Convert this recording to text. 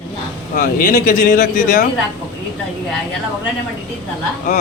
ಹಾಂ, ಏನಕ್ಕೆ ಅಜ್ಜಿ ನೀರು ಹಾಕ್ತಿದ್ಯಾ? ನೀರು ಹಾಕ್ಬೇಕು. ಈಗ ಎಲ್ಲ ಒಗ್ಗರಣೆ ಮಾಡಿ ಇಟ್ಟಿದ್ನಲ್ಲ.